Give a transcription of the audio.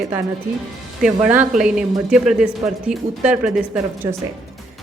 નથી. તે વળાંક લઈને મધ્યપ્રદેશ પરથી ઉત્તર પ્રદેશ તરફ જશે.